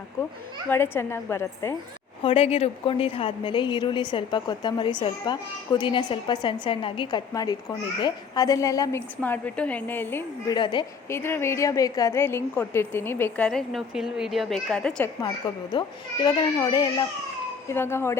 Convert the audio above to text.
ಸಾಕು, ವಡೆ ಚೆನ್ನಾಗಿ ಬರುತ್ತೆ. ವಡೆಗೆ ರುಬ್ಕೊಂಡಿದ್ದಾದಮೇಲೆ ಈರುಳ್ಳಿ ಸ್ವಲ್ಪ, ಕೊತ್ತಂಬರಿ ಸ್ವಲ್ಪ, ಪುದೀನ ಸ್ವಲ್ಪ ಸಣ್ಣ ಸಣ್ಣಾಗಿ ಕಟ್ ಮಾಡಿ ಇಟ್ಕೊಂಡಿದ್ದೆ. ಅದನ್ನೆಲ್ಲ ಮಿಕ್ಸ್ ಮಾಡಿಬಿಟ್ಟು ಎಣ್ಣೆಯಲ್ಲಿ ಬಿಡೋದೆ. ಇದ್ರ ವೀಡಿಯೋ ಬೇಕಾದರೆ ಲಿಂಕ್ ಕೊಟ್ಟಿರ್ತೀನಿ, ಬೇಕಾದರೆ ನೀವು ಫುಲ್ ವೀಡಿಯೋ ಬೇಕಾದರೆ ಚೆಕ್ ಮಾಡ್ಕೋಬೋದು. ಇವಾಗ ನಾನು ವಡೆ ಎಲ್ಲ ಇವಾಗ ವಡೆ.